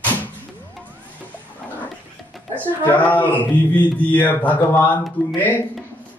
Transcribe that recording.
अच्छा, क्या बीवी दी है भगवान तूने।